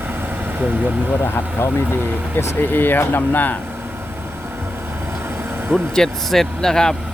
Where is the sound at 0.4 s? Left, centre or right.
Right.